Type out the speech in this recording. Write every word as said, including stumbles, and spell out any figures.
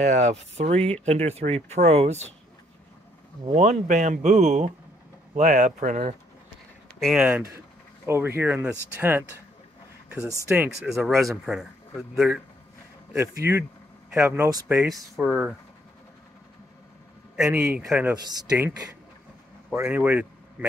I have three Ender three Pros, one Bambu Lab printer, and over here in this tent, because it stinks, is a resin printer. There, if you have no space for any kind of stink or any way to